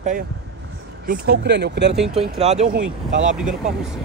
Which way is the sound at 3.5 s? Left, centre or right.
Centre.